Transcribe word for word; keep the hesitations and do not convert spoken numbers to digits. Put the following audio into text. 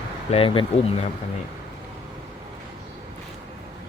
แปลงเป็นอุ้มนะครับคันนี้